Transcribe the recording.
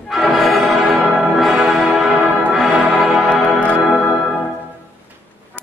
(no speech)